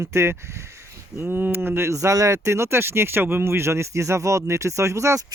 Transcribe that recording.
Zalety, no też nie chciałbym mówić, że on jest niezawodny czy coś, bo zaraz.